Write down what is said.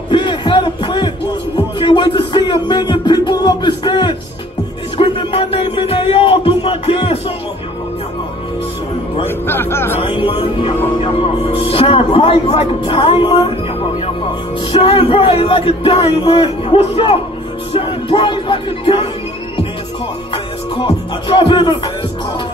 Been had a plan. Can't wait to see a million people up in stands. They screaming my name and they all do my dance. Shine bright like a diamond. Shine bright like a diamond. Shine bright like a diamond. What's up? Shine bright like a diamond. Fast car, fast car. I drive in a fast car.